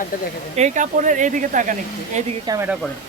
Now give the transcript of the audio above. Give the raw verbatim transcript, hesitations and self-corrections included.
এই কাপড়ের এইদিকে তাকান একটু, এইদিকে ক্যামেরা করেন।